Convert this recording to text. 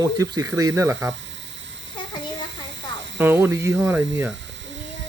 จิ๊บสี green เนี่ยเหรอครับ ใช่คันนี้ราคาเก่า โอ้นี่ยี่ห้ออะไรเนี่ย นี่